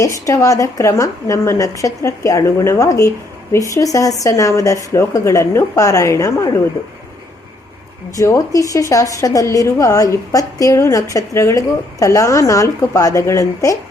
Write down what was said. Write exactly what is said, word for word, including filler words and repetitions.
ಶ್ರೇಷ್ಠವಾದ ಕ್ರಮ ನಮ್ಮ ನಕ್ಷತ್ರಕ್ಕೆ ಅನುಗುಣವಾಗಿ ವಿಷ್ಣು ಸಹಸ್ರನಾಮದ ಶ್ಲೋಕಗಳನ್ನು ಪಾರಾಯಣ ಮಾಡುವುದು. ಜ್ಯೋತಿಷ್ಯ ಶಾಸ್ತ್ರದಲ್ಲಿರುವ ಇಪ್ಪತ್ತೇಳು ನಕ್ಷತ್ರಗಳಿಗೂ ತಲಾ ನಾಲ್ಕು ಪಾದಗಳಂತೆ.